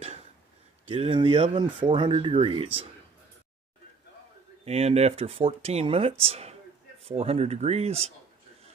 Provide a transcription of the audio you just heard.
Get it in the oven, 400 degrees. And after 14 minutes, 400 degrees,